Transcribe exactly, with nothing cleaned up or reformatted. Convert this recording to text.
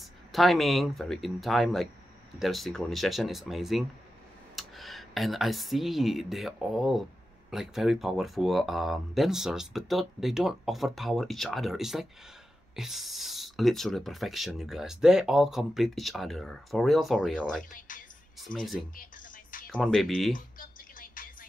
Timing, very in time, like their synchronization is amazing. And I see they all like very powerful um, dancers, but don't, they don't overpower each other. It's like, it's literally perfection, you guys. They all complete each other. For real, for real. Like, it's amazing. Come on, baby.